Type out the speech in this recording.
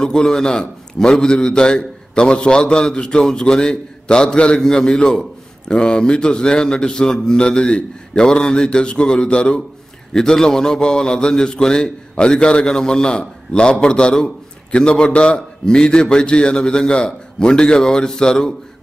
అనుకూలమైన మలుపు తిరుగుతాయి. తమ స్వార్థాన్ని దృష్టిలో ఉంచుకొని తాత్కాలికంగా మీతో స్నేహం నటిస్తున్నది ఎవరన్నది తెలుసుకోగలుగుతారు. ఇతరుల మనోభావాలను అర్థం చేసుకొని అధికార గణం వలన లాభపడతారు. కింద పడ్డా మీదే పైచేయి అన్న విధంగా మొండిగా వ్యవహరిస్తారు.